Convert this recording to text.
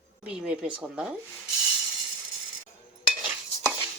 బియ్యం వేపేసుకుందాం.